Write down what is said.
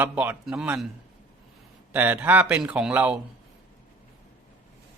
บอร์ดน้ำมัน แต่ถ้าเป็นของเรา